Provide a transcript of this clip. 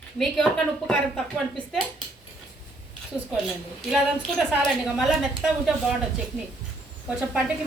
మీకు ఎవరికైనా ఉప్పు కారం తక్కువ అనిపిస్తే చూసుకోండి. ఇలా దంచుకుంటే చాలండి. ఇక మళ్ళీ మెత్తగా ఉంటే బాగుంటుంది చట్నీ. కొంచెం పంటకి.